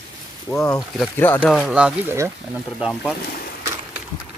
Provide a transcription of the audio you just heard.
Wow, kira-kira ada lagi gak ya mainan terdampar?